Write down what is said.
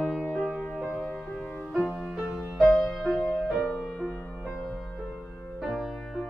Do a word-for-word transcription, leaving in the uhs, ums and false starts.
(no speech)